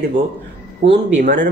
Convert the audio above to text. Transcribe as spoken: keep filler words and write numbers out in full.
দেব কোন বিমানের।